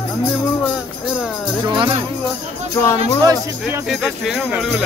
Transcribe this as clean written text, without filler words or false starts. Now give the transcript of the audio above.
हमने मुड़ुआ, एरा चौहान मुड़ुआ।